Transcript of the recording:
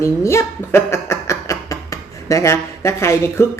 นี่เงียบ นะคะ ถ้าใครนี่คึก